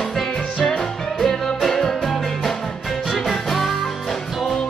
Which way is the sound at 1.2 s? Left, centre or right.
Centre.